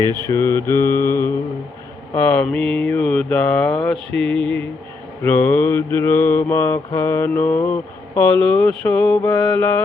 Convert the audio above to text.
সুদূর আমি উদাসী, রৌদ্র মাখানো অলস বেলা।